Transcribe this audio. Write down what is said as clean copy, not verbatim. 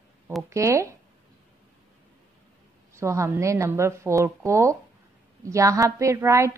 Okay, सो हमने number 4 को यहाँ पे राइट।